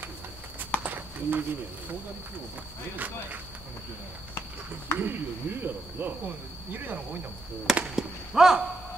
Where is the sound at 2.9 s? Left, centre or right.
Right.